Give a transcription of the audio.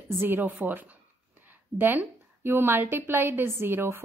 0 4. Then you multiply this 0 4.